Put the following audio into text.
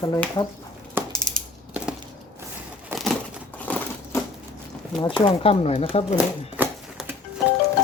กันเลยครับ มาช่วงค่ำหน่อยนะครับวันนี้